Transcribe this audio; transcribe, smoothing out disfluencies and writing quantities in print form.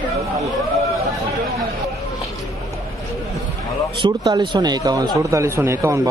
4751, 4751.